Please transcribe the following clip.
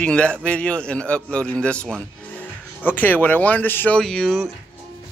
That video and uploading this one. Okay, what I wanted to show you.